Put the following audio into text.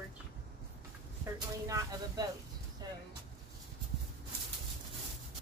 Certainly not of a boat, so.